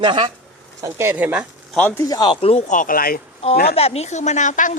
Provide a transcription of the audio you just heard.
นะฮะสังเกตเห็นไหมพร้อมที่จะออกลูกออกอะไร อ๋อ นะ แบบนี้คือมะนาวตั้ง